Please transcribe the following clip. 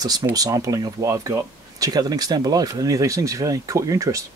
It's a small sampling of what I've got. Check out the links down below for any of these things if they caught your interest.